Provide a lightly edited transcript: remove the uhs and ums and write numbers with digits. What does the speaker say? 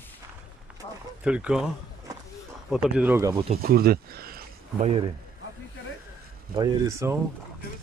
Tylko po to będzie droga, bo to kurde bajery. Bajery są.